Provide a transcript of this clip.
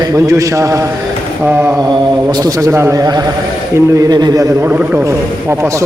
ಮಂಜೂಷ ವಸ್ತು ಸಂಗ್ರಹಾಲಯ, ಇನ್ನು ಏನೇನಿದೆ ಅದು ನೋಡಿಬಿಟ್ಟು ವಾಪಸ್ಸು.